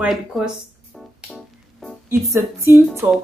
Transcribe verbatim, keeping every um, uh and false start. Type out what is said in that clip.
Why? Because it's a teen talk.